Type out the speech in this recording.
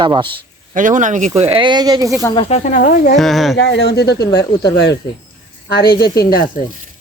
বাস। এই দেখুন আমি কি কই, এই যে চিকন বাসটা আছে না, হয়ে যায়। এটা কিন্তু দক্ষিণ উত্তর বাই হচ্ছে। আর এই যে তিনটা আছে।